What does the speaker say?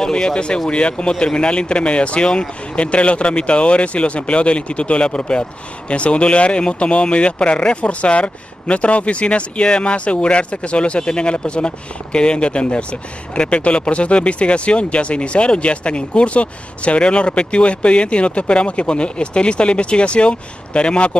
Medidas de seguridad como terminar la intermediación entre los tramitadores y los empleados del Instituto de la Propiedad. En segundo lugar, hemos tomado medidas para reforzar nuestras oficinas y además asegurarse que solo se atienden a las personas que deben de atenderse. Respecto a los procesos de investigación, ya se iniciaron, ya están en curso, se abrieron los respectivos expedientes y nosotros esperamos que cuando esté lista la investigación daremos a